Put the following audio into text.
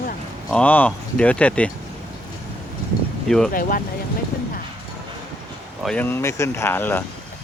อ๋อ เดี๋ยวเสร็จดิ อยู่ หลายวันนะยังไม่ขึ้นฐาน อ๋อ ยังไม่ขึ้นฐานเหรอ?